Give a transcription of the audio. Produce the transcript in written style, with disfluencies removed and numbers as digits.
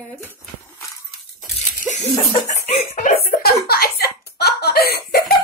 Признавайся.